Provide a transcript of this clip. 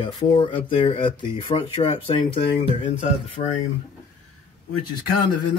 Got four up there at the front strap, same thing. They're inside the frame, which is kind of in